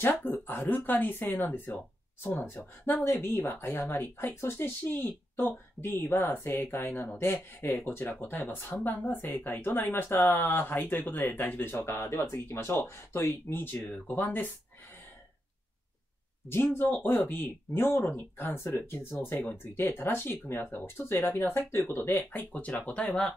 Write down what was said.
弱アルカリ性なんですよ。そうなんですよ。なので B は誤り。はい。そして C と D は正解なので、こちら答えは3番が正解となりました。はい。ということで大丈夫でしょうか。では次行きましょう。問い25番です。腎臓及び尿路に関する記述の正誤について正しい組み合わせを一つ選びなさいということで、はい、こちら答えは